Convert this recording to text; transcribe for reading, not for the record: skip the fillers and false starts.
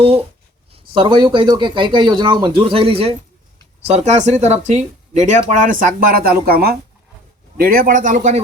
સરવૈયું કહી દઉં કે કઈ કઈ યોજનાઓ મંજૂર થયેલી છે સરકારશ્રી તરફથી ડેડિયાપાડા અને સાગબારા તાલુકામાં. ડેડિયાપાડા તાલુકાની.